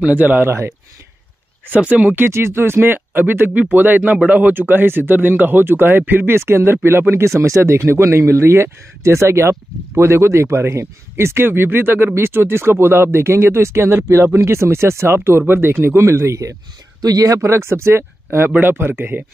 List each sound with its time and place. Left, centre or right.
0.0 s speech: right
1.8 s speech: right
2.1 s speech: right
17.0 s speech: right